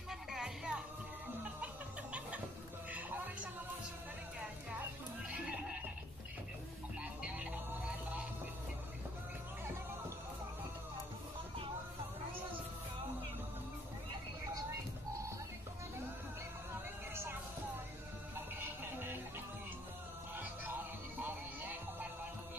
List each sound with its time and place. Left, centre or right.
0.1 s music: centre
2.9 s music: right
7.0 s frog: right
17.1 s music: right
20.3 s music: right